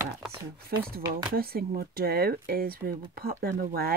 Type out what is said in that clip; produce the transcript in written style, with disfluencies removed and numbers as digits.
Right, so first of all, first thing we'll do is we will pop them away.